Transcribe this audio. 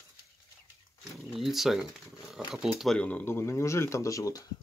яйца оплодотворенного. Думаю, ну неужели там даже вот